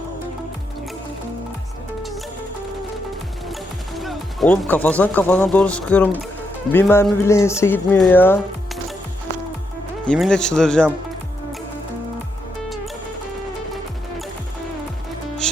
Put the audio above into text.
All you need to do is kill the last enemy standing. Oğlum kafasına kafasına doğru sıkıyorum. Bir mermi bile HS gitmiyor ya. Yeminle çıldıracağım.